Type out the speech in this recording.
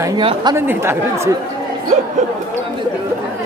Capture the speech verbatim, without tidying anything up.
아니야, 하는 일이 다 그렇지.